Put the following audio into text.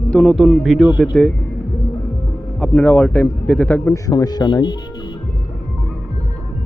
তো নতুন ভিডিও পেতে আপনারা অল টাইম পেতে থাকবেন, সমস্যা নাই।